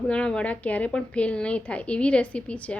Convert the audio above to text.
સાબુદાણા વડા ક્યારે પણ ફેલ નહીં થાય એવી રેસીપી છે.